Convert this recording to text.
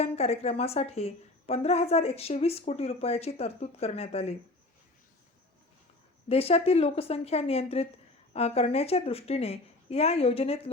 कार्यक्रमासाठी 15,120 कोटी रुपयाची तरतूद करण्यात आली. देशातील लोकसंख्या नियंत्रित करण्याच्या दृष्टीने या योजनेत.